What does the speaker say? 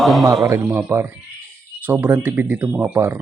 Itong mackerel mga par. Sobrang tipid dito mga par.